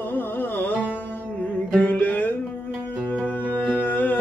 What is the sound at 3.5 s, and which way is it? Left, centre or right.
Music, left.